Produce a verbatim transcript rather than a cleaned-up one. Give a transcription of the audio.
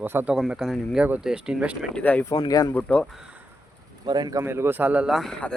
ಹೊಸ ತೊಗೊಬೇಕಂದ್ರೆ ನಿಮಗೆ ಗೊತ್ತು ಎಷ್ಟು ಇನ್ವೆಸ್ಟ್ಮೆಂಟ್ ಇದೆ ಐಫೋನ್ಗೆ ಅಂದ್ಬಿಟ್ಟು. ಬರೋ ಇನ್ಕಮ್ ಎಲ್ಲಿಗೂ ಸಾಲಲ್ಲ. ಅದೇ.